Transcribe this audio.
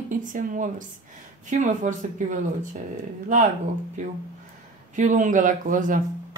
Inizia a muoversi. Fiume forse più veloce, lago più lunga la cosa.